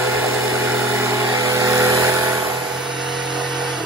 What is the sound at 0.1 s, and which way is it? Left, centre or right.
Vehicle, centre.